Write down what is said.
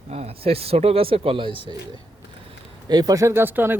হ্যাঁ, সেই ছোটো গাছে কলা হয়েছে। এই যে এই পাশের গাছটা অনেক।